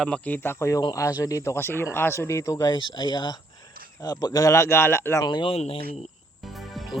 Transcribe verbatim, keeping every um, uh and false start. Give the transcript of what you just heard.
Makita ko yung aso dito kasi yung aso dito guys ay uh, uh, gala-gala lang yun. And